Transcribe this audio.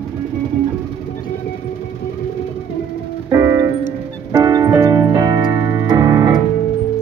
(no speech)